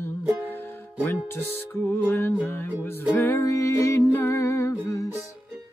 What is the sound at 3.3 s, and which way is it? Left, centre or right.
Music, left.